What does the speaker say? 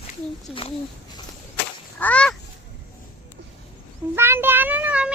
भांडे आणा ना मम्मी.